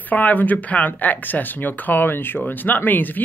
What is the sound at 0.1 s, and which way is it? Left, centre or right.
Speech, left.